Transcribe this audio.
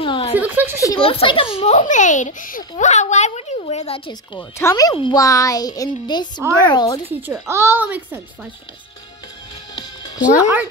She looks like a mermaid. Wow, why would you wear that to school? Tell me why in this world. Teacher. Oh, it makes sense. 5 stars. She's an art